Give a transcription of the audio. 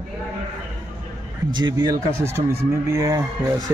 JBL का system इसमें भी है। वैसे।